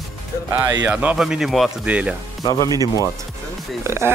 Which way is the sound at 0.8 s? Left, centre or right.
Right.